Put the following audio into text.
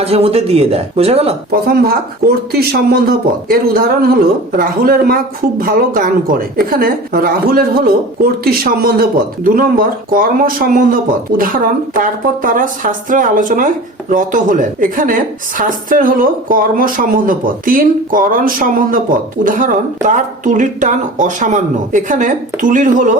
মাঝে মধ্যে দিয়ে দেয়। বোঝা গেল? প্রথম ভাগ কর্তৃ সম্বন্ধ পদ। এর উদাহরণ হলো রাহুলের মা খুব ভালো গান করে। এখানে রাহুলের হলো কর্তৃ সম্বন্ধ পদ। 2 নম্বর কর্ম সম্বন্ধ পদ। উদাহরণ, তারপর তারা শাস্ত্রের আলোচনায় রত হলেন। এখানে শাস্ত্রের হলো কর্ম সম্বন্ধ পদ। 3 করণ সম্বন্ধ পদ। উদাহরণ, তার তুলির টান অসামান্য। এখানে তুলির হলো